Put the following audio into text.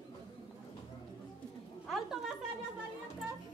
Alto, vasallas valientes.